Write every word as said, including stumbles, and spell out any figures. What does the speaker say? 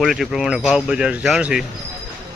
Quality પ્રમાણે ભાવ બજાર જાણશી.